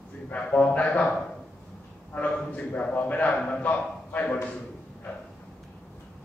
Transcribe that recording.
สิ่งแปลกปลอมได้ป่ะ ถ้าเราคุมสิ่งแปลกปลอมไม่ได้มันก็ไม่บริสุทธิ์ครับ